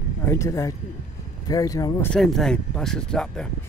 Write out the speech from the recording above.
Or into the ferry terminal, same thing, buses stop there.